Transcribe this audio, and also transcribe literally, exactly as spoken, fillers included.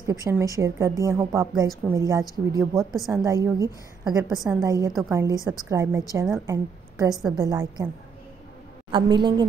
Description में share कर दिए। होप आप गाइस को मेरी आज की वीडियो बहुत पसंद आई होगी। अगर पसंद आई है तो kindly subscribe my channel and press the bell icon। अब मिलेंगे।